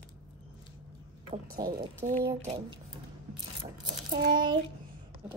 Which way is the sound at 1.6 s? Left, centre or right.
Right.